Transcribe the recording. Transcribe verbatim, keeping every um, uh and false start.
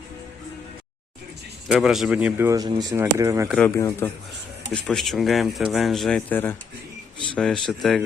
Dobra, żeby nie było, że nic nie nagrywam, jak robię, no to już pościągałem te węże i teraz trzeba jeszcze tego.